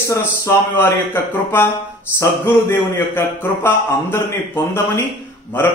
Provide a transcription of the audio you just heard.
స్వామి వారి యొక్క కృప, సద్గురు దేవుని యొక్క కృప అందరినీ పొందమని మరొక.